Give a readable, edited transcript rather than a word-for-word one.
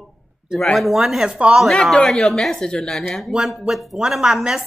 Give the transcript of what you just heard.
Right. When one has fallen off. Not during your message or nothing, have you? With one of my messages.